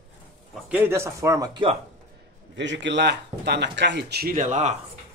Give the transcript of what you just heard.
Ok? Dessa forma aqui, ó. Veja que lá tá na carretilha lá, ó.